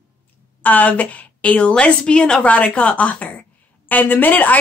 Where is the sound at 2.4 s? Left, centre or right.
Left.